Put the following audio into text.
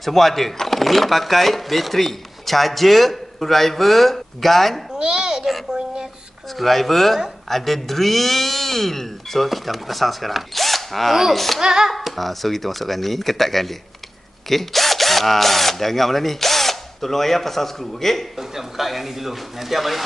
Semua ada. Ini pakai bateri, charger, screwdriver, gun. Ni dia punya screwdriver, ada drill. So kita ambil pasang sekarang. Ha, ni. Ha, so kita masukkan ni, ketatkan dia. Okey. Ha, dah ngam lah ni. Tolong ayah pasang skru, okey? Kita buka yang ni dulu. Nanti abang ni.